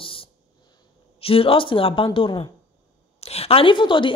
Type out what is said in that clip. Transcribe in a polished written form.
Judy Austin abandon am. And even to the